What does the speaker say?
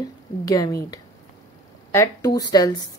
Gamete at two styles.